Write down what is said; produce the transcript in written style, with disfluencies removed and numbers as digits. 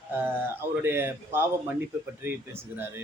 அவருடைய பாவ மன்னிப்பை பற்றி பேசுகிறாரு.